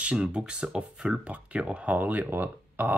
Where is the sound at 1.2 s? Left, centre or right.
Right.